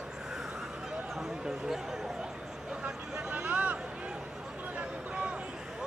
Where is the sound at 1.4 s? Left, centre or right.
Centre.